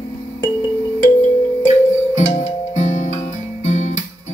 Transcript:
(no speech)